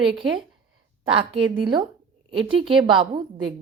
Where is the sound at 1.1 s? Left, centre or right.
Right.